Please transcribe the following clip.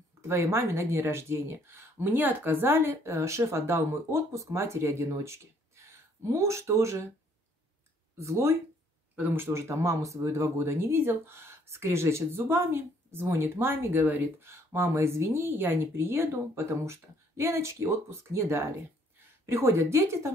к твоей маме на день рождения. Мне отказали, шеф отдал мой отпуск матери-одиночке. Муж тоже злой, потому что уже там маму свою 2 года не видел, скрежещет зубами, звонит маме, говорит: мама, извини, я не приеду, потому что Леночке отпуск не дали. Приходят дети там.